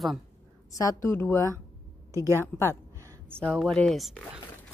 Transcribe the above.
Them. 1, 2, 3, 4. So what it is?